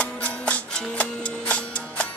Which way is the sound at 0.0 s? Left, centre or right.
Centre.